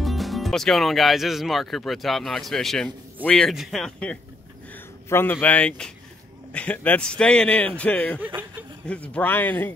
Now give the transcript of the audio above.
What's going on, guys? This is Mark Cooper with Topnotch Fishing. We are down here from the bank. That's staying in too. This is Brian.